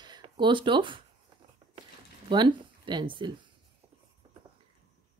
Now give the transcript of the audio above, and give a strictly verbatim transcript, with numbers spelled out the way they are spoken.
Cost of one pencil.